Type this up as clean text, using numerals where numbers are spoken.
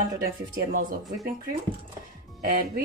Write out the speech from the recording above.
150 ml of whipping cream, and we